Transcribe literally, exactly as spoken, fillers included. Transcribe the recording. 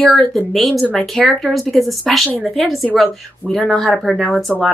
The names of my characters, because especially in the fantasy world, we don't know how to pronounce a lot.